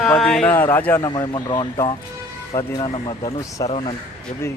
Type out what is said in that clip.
பார்த்தீங்கன்னா ராஜா அண்ணன் மன்றம் வந்துட்டோம். பார்த்தீங்கன்னா நம்ம தனுஷ் சரவணன் எப்படி?